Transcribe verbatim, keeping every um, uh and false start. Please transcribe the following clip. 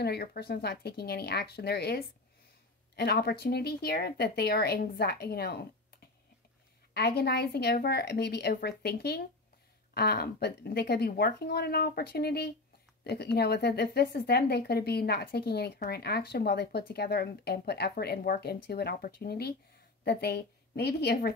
Or your person's not taking any action. There is an opportunity here that they are anxiety, you know, agonizing over, maybe overthinking. Um, but they could be working on an opportunity. You know, if, if this is them, they could be not taking any current action while they put together and, and put effort and work into an opportunity that they may be